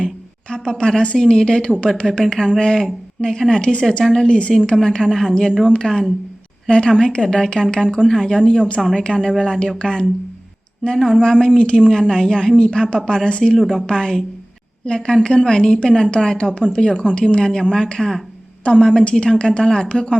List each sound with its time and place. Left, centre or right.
0.5 s a woman's voice: left
10.8 s speech: centre
11.2 s a woman's voice: left
13.6 s speech: centre
13.8 s a woman's voice: centre